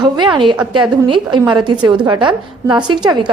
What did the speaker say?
भव्य आणि अत्याधुनिक इमारतीचे उद्घाटन नाशिकच्या विकास.